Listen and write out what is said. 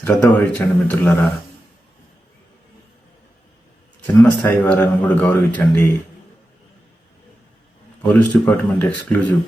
శ్రద్ధ వహించండి మిత్రులారా. చిన్న స్థాయి వారిని కూడా గౌరవించండి. Police department exclusive.